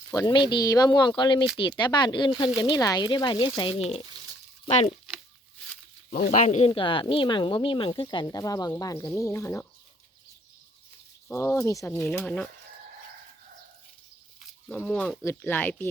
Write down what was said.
ฝนไม่ดีมะม่วงก็เลยไม่ติด แต่บ้านอื่นเพิ่นก็มีหลายอยู่ในบ้านยายใสนี่ บางบ้านอื่นก็มีมั่งบ่มีมั่งคือกัน แต่ว่าบางบ้านก็มีเนาะค่ะเนาะ โอ้ มีส่ำนี้เนาะค่ะเนาะ มะม่วงอึดหลายปี